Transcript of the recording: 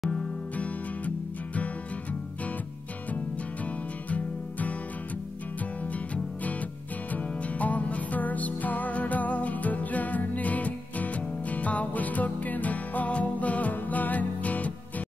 On the first part of the journey, I was looking at all the life.